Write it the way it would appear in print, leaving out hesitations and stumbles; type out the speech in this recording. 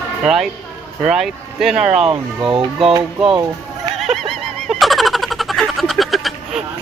Right, right, turn around. Go, go, go.